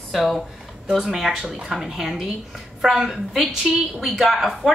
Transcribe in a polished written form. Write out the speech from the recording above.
So those may actually come in handy. From Vichy, we got a